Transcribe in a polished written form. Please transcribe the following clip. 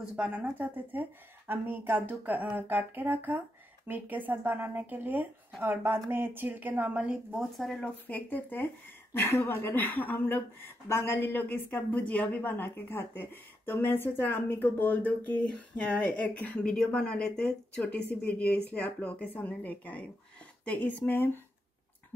कुछ बनाना चाहते थे। अम्मी कद्दू काट के रखा मीट के साथ बनाने के लिए, और बाद में छील के नॉर्मली बहुत सारे लोग फेंक देते हैं, मगर हम लोग बंगाली लोग इसका भुजिया भी बना के खाते हैं। तो मैं सोचा अम्मी को बोल दूँ कि एक वीडियो बना लेते, छोटी सी वीडियो, इसलिए आप लोगों के सामने लेके आई हूँ। तो इसमें।